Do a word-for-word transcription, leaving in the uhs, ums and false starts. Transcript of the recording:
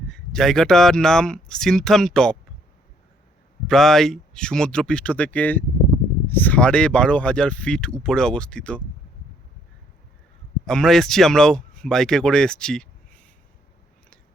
জায়গাটার নাম সিনথাম টপ, প্রায় সমুদ্রপৃষ্ঠ থেকে সাড়ে বারো হাজার ফিট উপরে অবস্থিত। আমরা এসছি, আমরাও বাইকে করে এসছি।